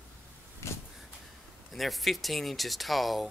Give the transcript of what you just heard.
And they're 15 inches tall.